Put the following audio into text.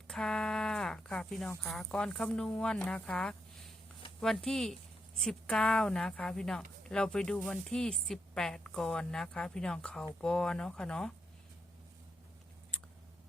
ค่ะ ค่ะพี่น้องคะก่อนคำนวณนะคะ วันที่ 19 นะคะ พี่น้องเราไปดูวันที่ 18 ก่อนนะคะ พี่น้องเขาบอเนาะค่ะเนาะ